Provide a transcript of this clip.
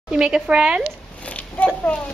You make a friend?